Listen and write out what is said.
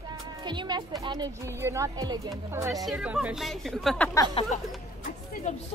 Can you match the energy? You're not elegant. She removed my shoe. I said I'm.